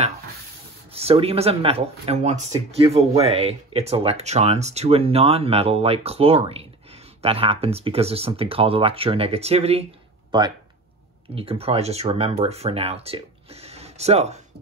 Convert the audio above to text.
Sodium is a metal and wants to give away its electrons to a nonmetal like chlorine. That happens because there's something called electronegativity, but you can probably just remember it for now too. So,